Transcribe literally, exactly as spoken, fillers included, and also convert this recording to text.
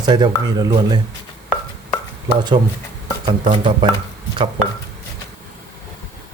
ใส่แต่บักมี่ล้วนๆเลย รอชมขั้นตอนต่อไปครับผม